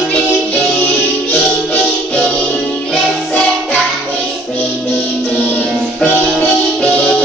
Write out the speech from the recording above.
Kde se taky spí, pí, pí, pí, pí, pí.